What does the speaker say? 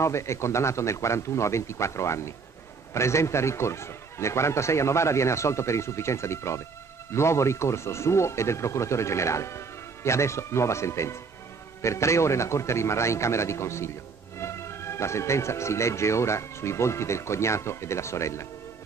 È condannato nel 41 a 24 anni. Presenta ricorso. Nel 46 a Novara viene assolto per insufficienza di prove. Nuovo ricorso suo e del procuratore generale. E adesso nuova sentenza. Per 3 ore la corte rimarrà in camera di consiglio. La sentenza si legge ora sui volti del cognato e della sorella.